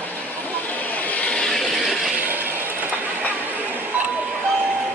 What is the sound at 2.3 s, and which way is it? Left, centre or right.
Vehicle, right.